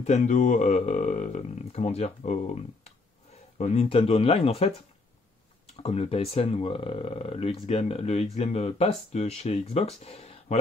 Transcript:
Nintendo, comment dire, au Nintendo Online en fait, comme le PSN ou le X-Game Pass de chez Xbox.